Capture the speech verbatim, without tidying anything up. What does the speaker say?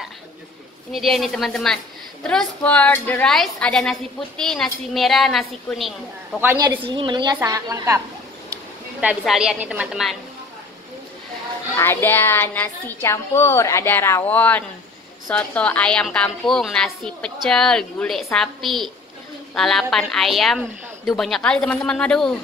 Ini dia nih, teman-teman. Terus for the rice ada nasi putih, nasi merah, nasi kuning. Pokoknya di sini menunya sangat lengkap. Kita bisa lihat nih, teman-teman. Ada nasi campur, ada rawon, soto ayam kampung, nasi pecel, gulai sapi, lalapan ayam. Duh, banyak kali, teman-teman. Waduh.